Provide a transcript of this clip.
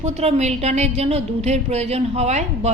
পুত্র মিল্টনের জন্য দুধের প্রয়োজন হওয়ায়।